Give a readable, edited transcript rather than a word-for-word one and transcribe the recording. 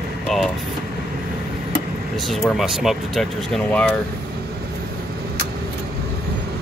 Off. This is where my smoke detector is going to wire.